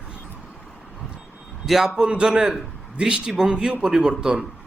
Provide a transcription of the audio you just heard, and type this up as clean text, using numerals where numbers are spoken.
যে আপনজনের দৃষ্টিভঙ্গিও পরিবর্তন।